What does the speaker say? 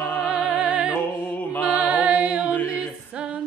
Oh, my only.